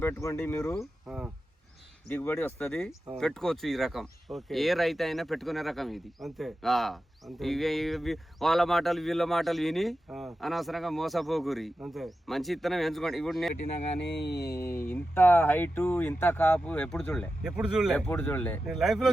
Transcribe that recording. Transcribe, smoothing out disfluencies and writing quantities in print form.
పెట్టుకోండి మీరు, దిగుబడి వస్తది. పెట్టుకోవచ్చు ఈ రకం. ఏ రైతు అయినా పెట్టుకునే రకం ఇది. అంతే. ఇవి వాళ్ళ మాటలు వీళ్ళ మాటలు విని అనవసరంగా మోసపోకురి. అంతే. మంచి ఇత్తనం ఎంచుకోండి. ఇప్పుడు నేను పెట్టినా గానీ ఇంత హైటు ఇంత కాపు ఎప్పుడు చూడలే. ఎప్పుడు చూడలే. ఎప్పుడు చూడలే. నేను లైఫ్ లో.